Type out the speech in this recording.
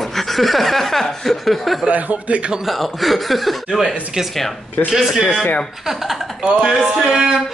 But I hope they come out. Do it. It's a kiss cam. Kiss cam. Kiss cam. Oh. Kiss cam.